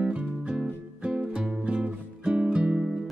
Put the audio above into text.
(no speech)